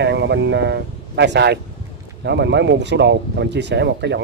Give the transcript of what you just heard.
Hàng mà mình đang xài đó, mình mới mua một số đồ, mình chia sẻ một cái dòng.